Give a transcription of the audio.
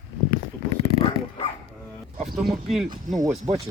То после того Автомобіль, ну ось, бачиш.